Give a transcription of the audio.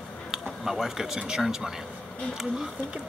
My wife gets insurance money. When you think of